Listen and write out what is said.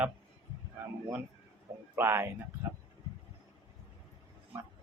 มาม้วนตรงปลายนะครับ มัด